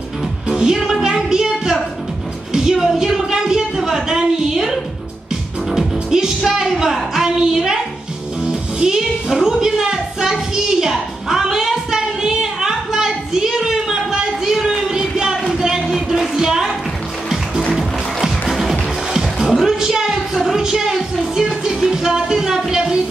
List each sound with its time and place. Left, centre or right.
0.5 s music: centre
2.5 s a sound: centre
5.7 s music: centre
7.2 s a woman's voice: centre
8.7 s a sound: centre
15.6 s music: centre
18.5 s music: centre
19.6 s a sound: centre
20.5 s a woman's voice: centre